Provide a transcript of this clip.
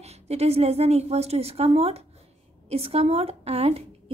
It is less than equals to इसका mod, इसका mod and.